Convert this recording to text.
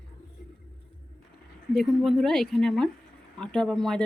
দেখুন বন্ধুরা, এখানে আমার আটা বা ময়দা।